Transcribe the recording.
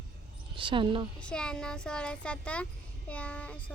96. 96 16 7.